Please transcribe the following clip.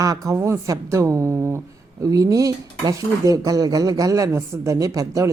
ఆ కవ్వం శబ్దం విని లక్ష్మీదేవి గల్ల గల్ల గల్ల అని వస్తుందని పెద్దవాళ్ళు.